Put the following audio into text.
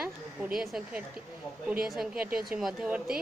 20 ସଂଖ୍ୟାଟି ହେଉଛି ମଧ୍ୟବର୍ତ୍ତୀ।